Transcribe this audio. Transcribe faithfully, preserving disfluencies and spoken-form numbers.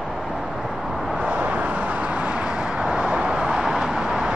(no speech)